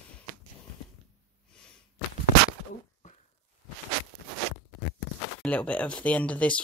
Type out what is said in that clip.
A little bit of the end of this.